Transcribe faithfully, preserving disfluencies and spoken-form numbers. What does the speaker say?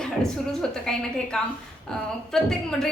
सुरूच होतं काही ना काही काम. अं, प्रत्येक.